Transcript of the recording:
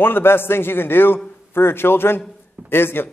One of the best things you can do for your children is,